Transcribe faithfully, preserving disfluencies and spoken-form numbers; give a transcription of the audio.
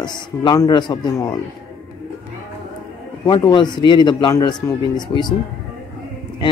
Blunderous of them all. What was really the blunderous move in this position?